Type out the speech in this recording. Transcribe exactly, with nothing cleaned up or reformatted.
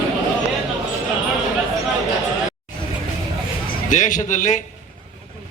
ದೇಶದಲ್ಲಿ.